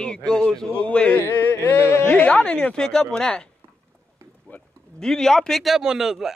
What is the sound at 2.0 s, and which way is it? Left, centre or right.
Speech, left.